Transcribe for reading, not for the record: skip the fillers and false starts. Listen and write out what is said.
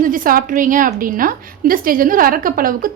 செஞ்சு சாப்பிட்ருவீங்க அப்படின்னா இந்த ஸ்டேஜ் வந்து ஒரு அரைக்கப் அளவுக்கு.